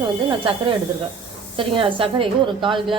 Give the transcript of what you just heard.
வந்து நான் சர்க்கரை எடுத்துருக்கேன். சரிங்களா? சர்க்கரைக்கு ஒரு 1/4 கிளாஸ்.